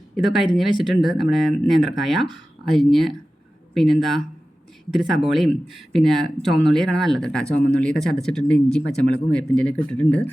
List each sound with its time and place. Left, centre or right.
0.2 s speech: centre